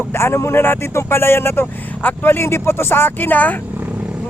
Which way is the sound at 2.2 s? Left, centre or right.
Left.